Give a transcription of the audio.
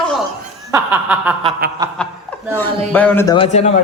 દવા લઈ. ભાઈ, મને દવા છે એના માટે.